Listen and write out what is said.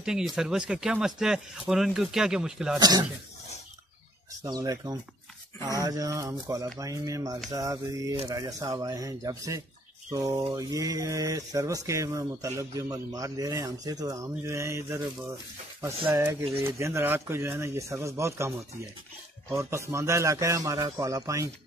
ये सर्विस का क्या मसला है और उनको क्या क्या मुश्किलात हैं। अस्सलाम वालेकुम। आज हम कोलापाई में हमारे साहब ये राजा साहब आए हैं जब से, तो ये सर्विस के मुतल्लिक जो मालूमात ले रहे हैं हमसे, तो हम जो है इधर मसला है कि ये दिन रात को जो है ना ये सर्विस बहुत कम होती है और पसमानदा इलाका है हमारा कोलापाई।